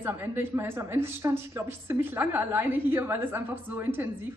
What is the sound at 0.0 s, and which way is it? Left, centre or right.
A woman's voice, centre.